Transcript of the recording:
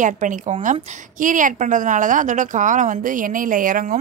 Add பண்ணிக்கோங்க. கீரி add பண்ணுறதுனால தான் அதோட காரம் வந்து எண்ணெயில் இறங்கும்.